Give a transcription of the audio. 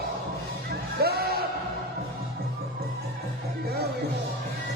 Stop!